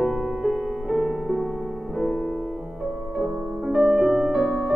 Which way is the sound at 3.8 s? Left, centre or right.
Centre.